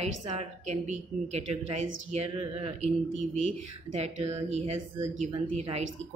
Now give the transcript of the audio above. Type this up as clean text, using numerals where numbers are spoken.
Rights can be categorized here in the way that he has given the rights.